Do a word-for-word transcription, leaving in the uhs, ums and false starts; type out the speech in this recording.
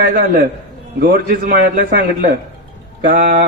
काय झालं, गौरचीच माळ्यातलं सांगितलं का.